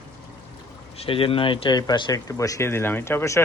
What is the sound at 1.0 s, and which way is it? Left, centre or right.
Speech, left.